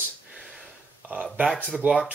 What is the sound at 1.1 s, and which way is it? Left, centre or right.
Speech, right.